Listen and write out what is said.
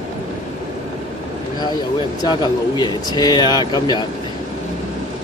睇下有人揸架老爺車啊！今日。